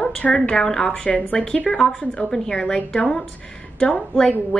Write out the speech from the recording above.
Don't turn down options. Like, keep your options open here. Like, don't like